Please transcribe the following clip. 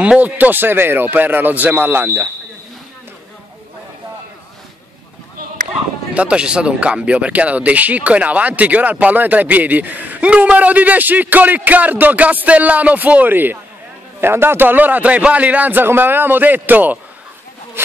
Molto severo per lo Zemanlandia. Intanto c'è stato un cambio perché è andato De Cicco in avanti che ora ha il pallone tra i piedi. Numero di De Cicco, Riccardo Castellano fuori. È andato allora tra i pali Lanza come avevamo detto.